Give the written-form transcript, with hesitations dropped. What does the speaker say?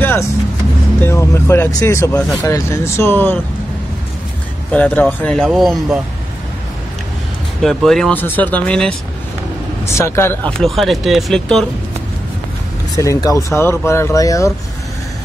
Gas. Tenemos mejor acceso para sacar el tensor, para trabajar en la bomba. Lo que podríamos hacer también es sacar, aflojar este deflector, que es el encauzador para el radiador.